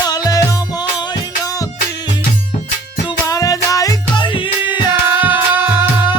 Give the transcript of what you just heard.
বলে অময়নতি তোমারে যাই কইয়া।